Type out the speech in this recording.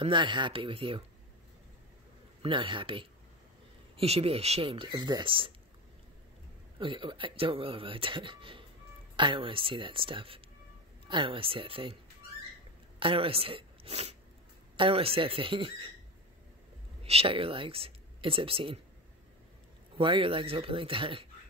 I'm not happy with you. I'm not happy. You should be ashamed of this. Okay, don't roll over like that. I don't want to see that stuff. I don't want to see that thing. I don't want to see it. I don't want to see that thing. Shut your legs. It's obscene. Why are your legs open like that?